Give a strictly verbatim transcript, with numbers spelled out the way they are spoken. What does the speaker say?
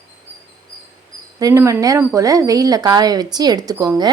ரெண்டு மணி நேரம் போல் வெயிலில் காய வச்சு எடுத்துக்கோங்க.